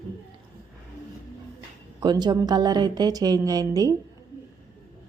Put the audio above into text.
కొంచెం కలర్ అయితే చేంజ్ అయింది.